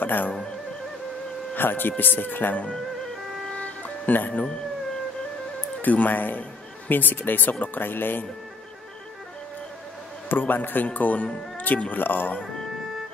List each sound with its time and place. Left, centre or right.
0.0 s speech: left
1.5 s speech: left
3.5 s music: left
5.8 s speech: left
7.5 s speech: left
7.8 s speech: left
10.2 s speech: left
10.9 s speech: left
11.5 s music: left
11.9 s speech: left